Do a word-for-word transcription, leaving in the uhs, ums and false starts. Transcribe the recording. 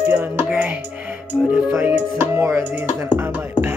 Feeling great, but if I eat some more of these, then I might pass.